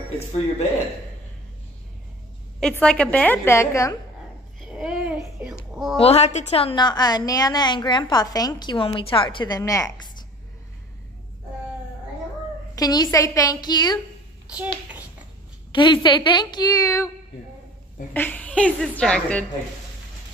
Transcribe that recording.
It's for your bed. It's like a bed, Beckham. We'll have to tell Nana and Grandpa thank you when we talk to them next. Can you say thank you? Can you say thank you? Here. He's distracted. Hey.